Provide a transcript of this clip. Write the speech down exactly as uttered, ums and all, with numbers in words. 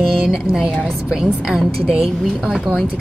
In Nayara Springs, and today we are going to